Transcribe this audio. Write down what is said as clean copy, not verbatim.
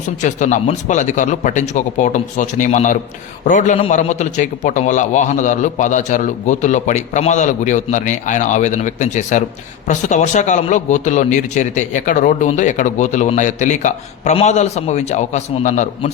చేస్తున్న మున్సిపల్ అధికారులు పట్టించుకోకపోవడం శోచనీయమన్నారు. రోడ్లను మరమ్మతులు చేయకపోవడం వల్ల వాహనదారులు, పాదాచారులు గోతుల్లో పడి ప్రమాదాలకు గురి అవుతున్నారని ఆయన ఆవేదన వ్యక్తం చేశారు. ప్రస్తుత వర్షాకాలంలో గోతుల్లో నీరు చేరితే ఎక్కడ రోడ్డు ఉందో, ఎక్కడ గోతులు ఉన్నాయో తెలియక ప్రమాదాలు సంభవించే అవకాశం ఉందన్నారు.